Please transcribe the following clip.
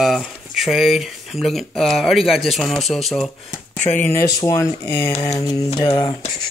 Trade. I'm looking. I already got this one also, so trading this one and.